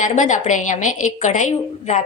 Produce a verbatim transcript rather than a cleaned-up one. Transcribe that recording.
ત્યારબાદ આપણે અહીંયા મેં એક કઢાઈ રાખી.